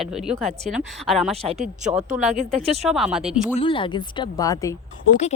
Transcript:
ক্যাডবেরিও খাচ্ছিলাম। আর আমার সাইডে যত লাগেজ দেখছো সব আমাদের, ব্লু লাগেজটা বাদে। ওকে।